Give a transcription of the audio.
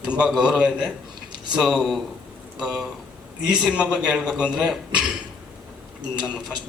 ತುಂಬ ಗೌರವ ಇದೆ. ಸೊ ಈ ಸಿನಿಮಾ ಬಗ್ಗೆ ಹೇಳಬೇಕು ಅಂದರೆ, ನಾನು ಫಸ್ಟ್.